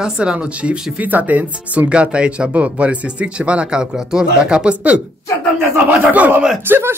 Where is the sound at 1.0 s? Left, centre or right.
Right.